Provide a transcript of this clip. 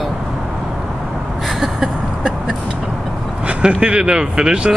You didn't have a finish to